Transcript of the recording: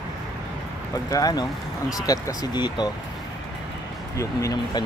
Pagka ano, ang sikat kasi dito, yung uminom ka.